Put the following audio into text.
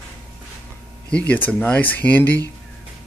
He gets a nice handy.